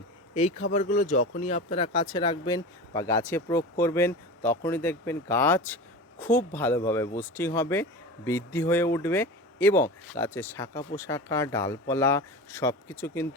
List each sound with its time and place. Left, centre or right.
0.3 s speech: left; by 13.2 s centre